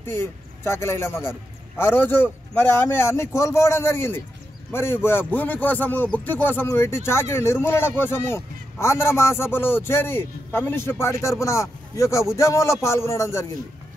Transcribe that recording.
చాకలి ఐలమ్మ గారు. ఆ రోజు మరి ఆమె అన్ని కోల్పోవడం జరిగింది. మరి భూమి కోసము, భుక్తి కోసము, ఎట్టి చాకిరి నిర్మూలన కోసము ఆంధ్ర మహాసభలో చేరి కమ్యూనిస్టు పార్టీ తరఫున ఈ యొక్క ఉద్యమంలో పాల్గొనడం జరిగింది.